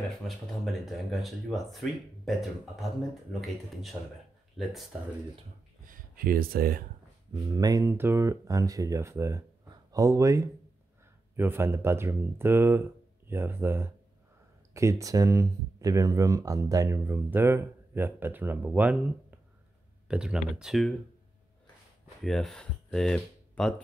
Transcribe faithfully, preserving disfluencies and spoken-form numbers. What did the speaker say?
From Spotahome Berlin, I'm going to show you a three bedroom apartment located in Schöneberg. Let's start the video tour. Here is the main door and here you have the hallway. You'll find the bathroom there. You have the kitchen, living room and dining room there. You have bedroom number one, bedroom number two. You have the bathroom.